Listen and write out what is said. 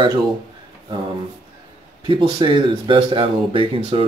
Fragile. People say that it's best to add a little baking soda.